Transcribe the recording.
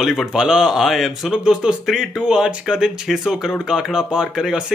बॉलीवुड वाला, I am Sonup. दोस्तों, स्त्री 2 आज का दिन 600 करोड़ का आंकड़ा पार करेगा।